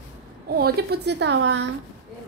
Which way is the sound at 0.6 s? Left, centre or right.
Right.